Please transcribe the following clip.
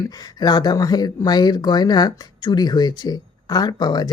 রাধা মায়ের গয়না চুরি হয়েছে, আর পাওয়া যায়।